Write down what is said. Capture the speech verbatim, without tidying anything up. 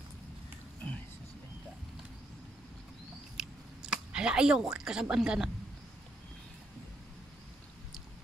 Hala, ayaw, kasabaan ka na.